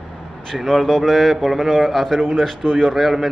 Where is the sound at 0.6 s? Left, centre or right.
Centre.